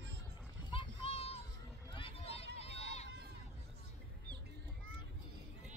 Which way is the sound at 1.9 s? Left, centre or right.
Left.